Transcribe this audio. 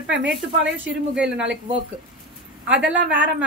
மேட்டுப்பாளையம் சிறுமுகையில் நாளைக்கு ஒர்க். அதெல்லாம் வேற.